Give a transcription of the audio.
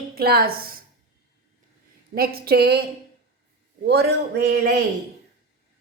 Class. Next, ஒரு வேளை.